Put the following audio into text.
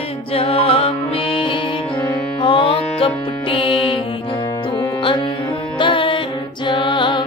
जामी, हो कपटी तू अंतर जामी।